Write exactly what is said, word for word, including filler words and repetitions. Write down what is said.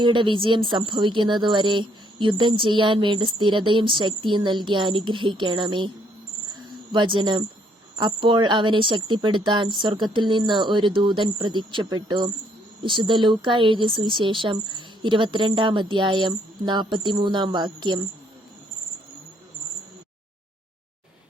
യുടെ വിജയം സംഭവിക്കുന്നതുവരെ യുദ്ധം ചെയ്യാൻ വേണ്ട സ്ഥിരതയും ശക്തിയും നൽകി അനുഗ്രഹിക്കണമേ. വചനം. അപ്പോൾ അവനെ ശക്തിപ്പെടുത്താൻ സ്വർഗത്തിൽ നിന്ന് ഒരു ദൂതൻ പ്രത്യക്ഷപ്പെട്ടു. വിശുദ്ധ ലൂക്ക എഴുതിയ സുവിശേഷം ഇരുപത്തിരണ്ടാം അധ്യായം നാൽപ്പത്തിമൂന്നാം വാക്യം.